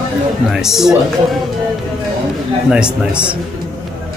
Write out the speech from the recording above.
Nice. Nice, nice.